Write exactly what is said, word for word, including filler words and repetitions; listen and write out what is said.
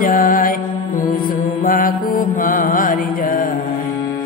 Jai Kusuma Kumari Jai.